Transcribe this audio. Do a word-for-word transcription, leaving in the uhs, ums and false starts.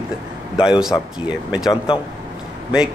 दायो साहब की है। मैं जानता हूँ, मैं।